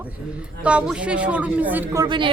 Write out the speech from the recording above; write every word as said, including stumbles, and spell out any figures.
তো অবশ্যই showroom visit করবেন।